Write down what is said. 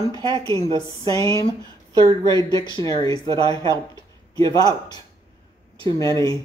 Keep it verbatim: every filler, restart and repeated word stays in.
Unpacking the same third grade dictionaries that I helped give out to many.